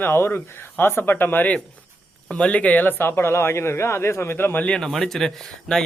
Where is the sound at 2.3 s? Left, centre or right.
Left.